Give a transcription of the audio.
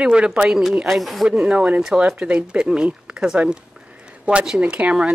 Were to bite me, I wouldn't know it until after they'd bitten me because I'm watching the camera.